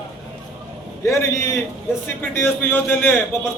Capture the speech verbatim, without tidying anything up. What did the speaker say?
ಏನು ಈ S C P T S P ಯೋಜನೆಯಲ್ಲಿ ಒಬ್ಬ.